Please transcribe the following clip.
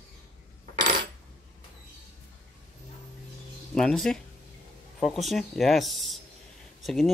Mana sih fokusnya? Yes. Segini.